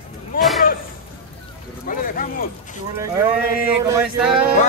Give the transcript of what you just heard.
Morros. ¿Cuál le dejamos? Hey, ¿cómo estás?